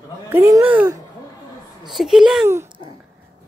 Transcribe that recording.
Kunin mo. Sige lang.